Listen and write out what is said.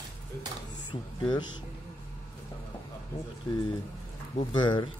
Super. Ух ты. Bu bir.